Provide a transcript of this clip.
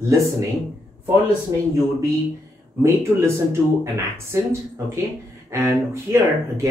Listening. For listening, you will be made to listen to an accent, okay? And here again,